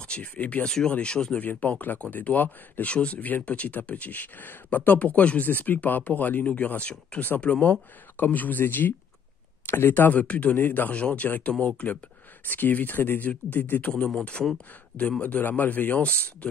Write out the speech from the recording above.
Et bien sûr, les choses ne viennent pas en claquant des doigts, les choses viennent petit à petit. Maintenant, pourquoi je vous explique par rapport à l'inauguration? Tout simplement, comme je vous ai dit, l'État ne veut plus donner d'argent directement au club, ce qui éviterait des détournements de fonds, de la malveillance,